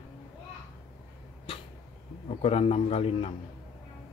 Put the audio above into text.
Ukuran 6x6.